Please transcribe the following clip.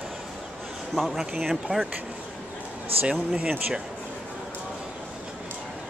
Mount Rockingham Park, Salem, New Hampshire.